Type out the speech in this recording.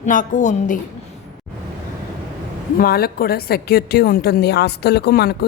నాకు ఉంది. వాళ్ళకు కూడా సెక్యూరిటీ ఉంటుంది. ఆస్తులకు మనకు.